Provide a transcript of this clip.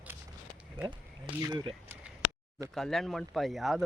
ಇದು ಕಲ್ಯಾಣ ಮಂಟಪ ಯಾವ್ದು?